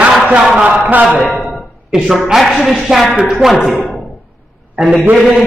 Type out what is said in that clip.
Thou shalt not covet is from Exodus chapter 20 and the giving